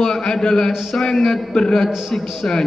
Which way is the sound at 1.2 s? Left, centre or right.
Centre.